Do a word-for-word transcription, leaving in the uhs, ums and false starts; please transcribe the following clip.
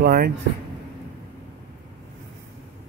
Lines.